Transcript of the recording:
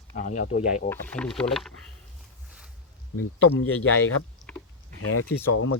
นี่เอาตัวใหญ่ออกครับให้ดูตัวเล็ก หนึ่งต้มใหญ่ๆครับ แหที่สองเมื่อ